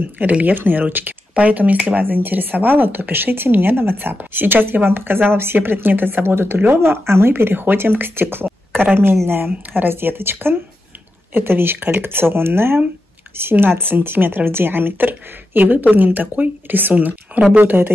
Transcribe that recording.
Рельефные ручки. Поэтому, если вас заинтересовало, то пишите мне на WhatsApp. Сейчас я вам показала все предметы завода Дулева, а мы переходим к стеклу. Карамельная розеточка. Это вещь коллекционная, 17 сантиметров диаметр, и выполнен такой рисунок. Работа эта